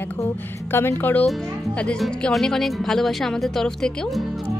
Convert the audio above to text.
দেখো, কমেন্ট করো, তাদেরকে অনেক অনেক ভালোবাসা আমাদের তরফ থেকেও।